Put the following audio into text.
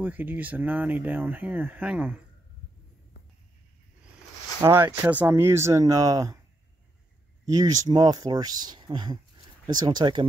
We could use a 90 down here. Hang on. All right, because I'm using used mufflers. It's going to take a